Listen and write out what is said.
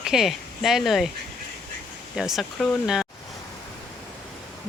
เค ได้เลย เดี๋ยวสักครู่นะ